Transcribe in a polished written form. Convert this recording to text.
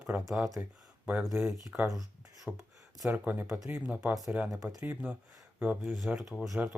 Обкрадати, бо, як деякі кажуть, щоб церква не потрібна, пастиря не потрібно, жертву.